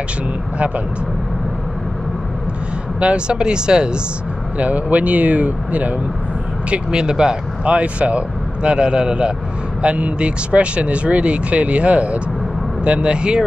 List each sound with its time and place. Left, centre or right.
3.0 s speech: right
4.6 s speech: right
6.7 s speech: centre